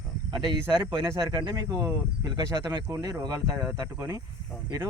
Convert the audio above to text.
అంటే ఈసారి పోయినసారి కంటే మీకు పిలక శాతం ఎక్కువ ఉండి రోగాలు తట్టుకొని ఇటు.